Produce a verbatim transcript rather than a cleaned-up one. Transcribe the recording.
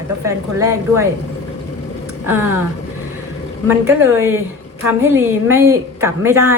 กับแฟนคนแรกด้วย อ่า มันก็เลยทำให้ลีไม่กลับไม่ได้